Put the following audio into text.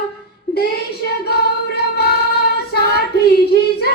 देश गौरवासाठी झिजला.